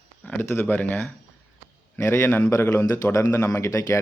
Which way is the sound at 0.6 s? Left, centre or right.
Left.